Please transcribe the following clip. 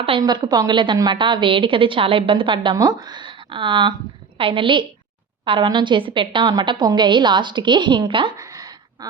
Time వరకు పొంగలేదన్నమాట. ఆ వేడికి అది చాలా ఇబ్బంది పడ్డాము. ఫైనల్లీ పరమాన్నం చేసి పెట్టాం అనమాట. పొంగాయి లాస్ట్కి ఇంకా.